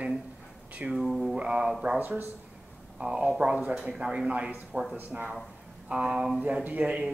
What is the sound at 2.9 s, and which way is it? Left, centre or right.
A man's voice, centre.